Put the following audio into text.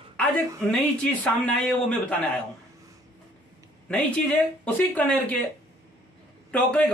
आज एक नई चीज सामने आई है, वो मैं बताने आया हूं। नई चीज है उसी कनेर के टोकरे।